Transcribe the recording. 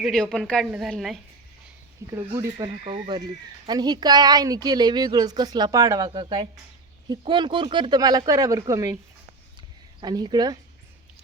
Video पण काढणं झालं नाही. इकडं गुढी पण का उभारली. आणि ही काय आईने केलंय वेगळंच, कसला पाडवा का काय, ही कोण कोण करतं मला करा बरं कमेंट. आणि इकडं.